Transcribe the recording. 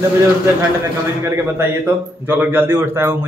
कितने बजे उठते हैं ठंड में, कमेंट करके बताइए। तो जो लोग जल्दी उठता है वो।